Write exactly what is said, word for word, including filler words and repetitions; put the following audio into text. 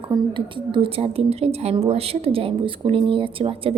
এখন দু দু চার দিন ধরে জাইম্বু আসছে, তো জাইম্বু স্কুলে নিয়ে যাচ্ছে বাচ্চাদের।